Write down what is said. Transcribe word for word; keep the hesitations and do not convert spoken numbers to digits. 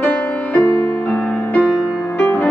(no speech)